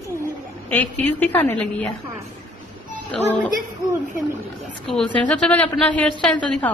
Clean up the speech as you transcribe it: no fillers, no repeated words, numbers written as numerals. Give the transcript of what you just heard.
एक चीज दिखाने लगी है। हाँ। तो मुझे स्कूल से मिली है। स्कूल से। सबसे पहले अपना हेयर स्टाइल तो दिखाओ।